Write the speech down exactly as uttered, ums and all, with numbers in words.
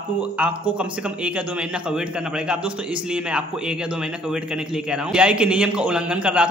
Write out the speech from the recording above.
आपको आपको कम से कम एक या दो महीना का वेट करना पड़ेगा। अब दोस्तों इसलिए मैं आपको एक या दो महीना का वेट करने के लिए कह रहा हूँ। आर बी आई के नियम का उल्लंघन कर रहा था।